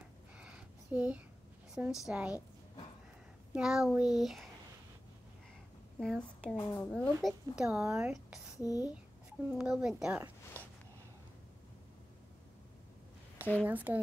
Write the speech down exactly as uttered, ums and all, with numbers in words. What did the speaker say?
See, sunlight. Now we, now it's getting a little bit dark. See, it's getting a little bit dark. Okay, now it's getting